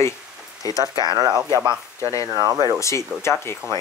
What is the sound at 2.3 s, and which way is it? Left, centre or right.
Speech, right.